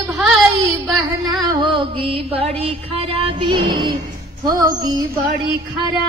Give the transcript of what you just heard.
भाई बहना होगी बड़ी खराबी, होगी बड़ी खराबी।